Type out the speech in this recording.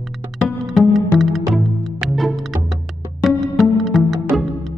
(no speech)